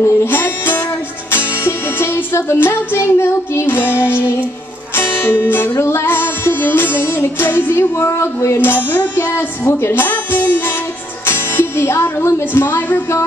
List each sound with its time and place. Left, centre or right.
0.0 s music: left
11.2 s speech: left